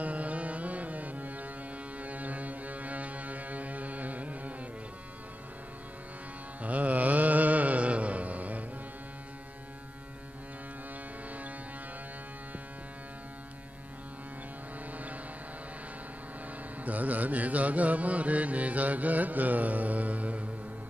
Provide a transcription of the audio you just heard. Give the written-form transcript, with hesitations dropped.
Da da ni da ga ma re ni da ga da.